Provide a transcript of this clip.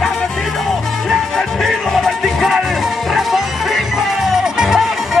¡Ha metido! ¡Le ha metido la vertical! ¡Ratoncito!